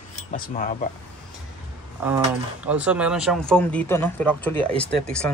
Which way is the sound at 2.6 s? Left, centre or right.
Centre.